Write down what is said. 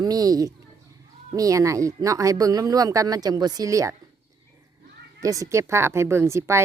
มีอีก มีอันไหนอีกเนาะให้เบิ่งรวมๆกันมันจังบ่ซีเรียส เดี๋ยวสิเก็บภาพให้เบิ่งสิไป